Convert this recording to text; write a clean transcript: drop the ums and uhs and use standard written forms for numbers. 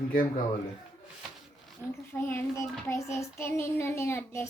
ఇంకేం కావాలి? ఇంకా 500 పైసా ఇస్తే నిన్ను నేను వదిలేస్తాను.